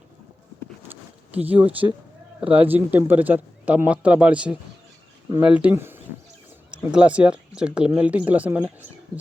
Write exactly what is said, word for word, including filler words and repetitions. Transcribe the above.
কী কী হচ্ছে? Rising temperature, তাপমাত্রা বাড়ছে, মেল্টিং গ্লাসিয়ার, যে মেল্টিং গ্লাসিয়ার মানে।